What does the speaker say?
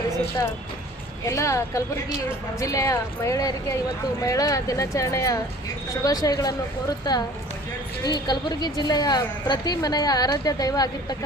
ತಿಳಿಸುತ್ತಾ, ಎಲ್ಲ ಕಲಬುರಗಿ ಜಿಲ್ಲೆಯ ಮಹಿಳೆಯರಿಗೆ ಇವತ್ತು ಮಹಿಳಾ ದಿನಾಚರಣೆಯ ಶುಭಾಶಯಗಳನ್ನು ಕೋರುತ್ತಾ, ಈ ಕಲಬುರಗಿ ಜಿಲ್ಲೆಯ ಪ್ರತಿ ಮನೆಯ ಆರಾಧ್ಯ ದೈವ ಆಗಿರ್ತಕ್ಕಂಥ.